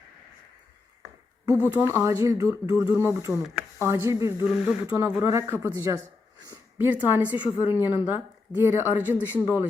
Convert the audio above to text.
Bu buton acil durdurma butonu. Acil bir durumda butona vurarak kapatacağız. Bir tanesi şoförün yanında, diğeri aracın dışında olacak.